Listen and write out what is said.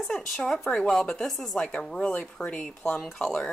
Doesn't show up very well, but this is like a really pretty plum color.